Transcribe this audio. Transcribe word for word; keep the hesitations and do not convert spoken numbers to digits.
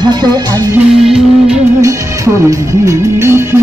Hate anjeun kuring.